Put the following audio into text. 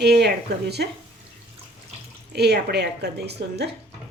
એ add કર્યું છે, એ આપણે એડ કરી દઈશું અંદર.